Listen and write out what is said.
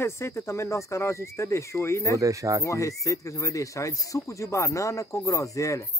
Receita também no nosso canal, a gente até deixou aí, né? Vou deixar aqui. Uma receita que a gente vai deixar aí de suco de banana com groselha.